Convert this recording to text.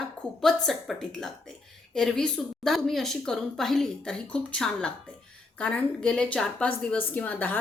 खूपच चटपटीत लागते. एरवीसुद्धा तुम्ही अशी करून पाहिली तर ही खूप छान लागते, कारण गेले 4-5 दिवस किंवा 10.